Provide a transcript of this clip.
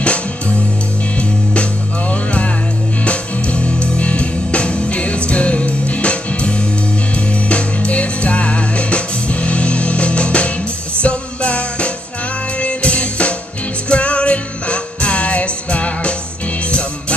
Alright, feels good inside. Somebody's hiding, it's crowding my icebox. Somebody.